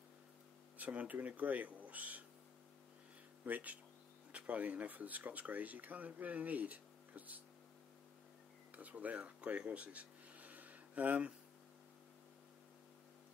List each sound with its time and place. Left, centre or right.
0.7 s speech: right
3.4 s speech: right
8.7 s speech: right